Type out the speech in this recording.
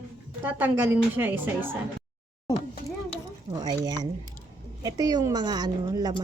Tatanggalin mo siya isa-isa. O, ayan. Ito yung mga ano, laman.